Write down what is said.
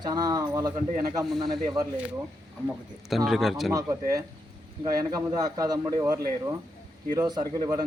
చాలా వాళ్ళకంటూ వెనక ముందు అనేది ఎవరు లేరు. తండ్రి గారు అమ్మకొతే ఇంకా వెనక ముందు అక్క తమ్ముడు ఎవరు లేరు. ఈరోజు సరుకులు ఇవ్వడం.